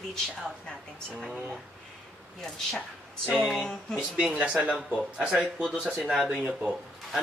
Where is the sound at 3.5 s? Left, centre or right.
Centre.